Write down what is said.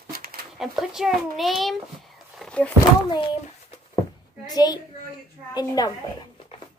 And put your name, your full name, date, and number.